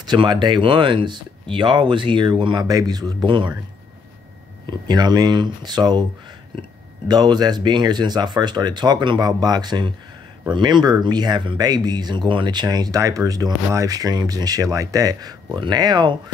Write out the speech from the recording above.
To my day ones, y'all was here when my babies was born. You know what I mean? So those that's been here since I first started talking about boxing remember me having babies and going to change diapers, doing live streams and shit like that. Well, now